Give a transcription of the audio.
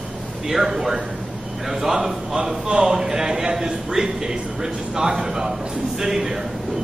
At the airport, and I was on the phone, and I had this briefcase that Rich is talking about sitting there.